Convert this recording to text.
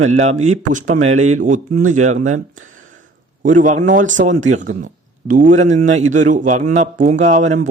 എല്ലാം ഈ പുഷ്പമേളയിൽ ഒന്നു ചേർന്ന് ഒരു വർണ്ണോത്സവം തീർക്കുന്നു. ദൂരെ നിന്ന് ഇതൊരു വർണ്ണ പൂങ്കാവനം.